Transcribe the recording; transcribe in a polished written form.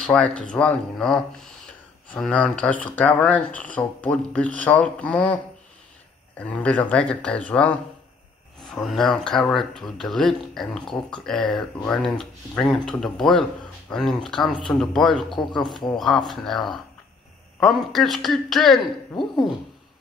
Try it as well, you know. So now just to cover it, so put bit salt more and a bit of vegeta as well. So now cover it with the lid and cook when it bring it to the boil. When it comes to the boil, cook it for half an hour. Amke's Kitchen! Woo!